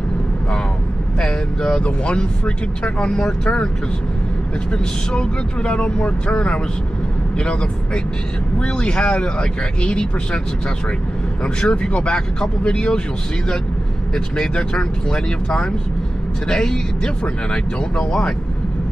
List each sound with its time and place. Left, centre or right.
1.2 s speech: centre
4.7 s speech: left
11.4 s speech: left
14.1 s speech: centre